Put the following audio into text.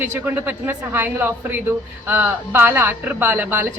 ചേച്ചിയെ കൊണ്ട് പറ്റുന്ന സഹായങ്ങൾ ഓഫർ ചെയ്തു. ബാല, ആക്ടർ ബാല.